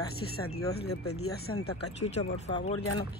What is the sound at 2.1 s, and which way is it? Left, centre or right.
Speech, left.